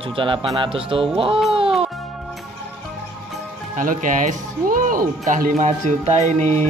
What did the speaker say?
Juta 800 tuh. Wow. Halo guys, wow, udah 5 juta ini.